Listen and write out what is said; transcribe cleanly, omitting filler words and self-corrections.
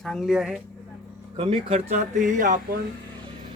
चांगली आहे. कमी खर्चातही आपण.